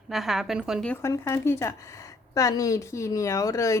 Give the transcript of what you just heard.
นะคะ เป็นคนที่ค่อนข้างที่จะ ตระหนี่ถี่เหนียวเลย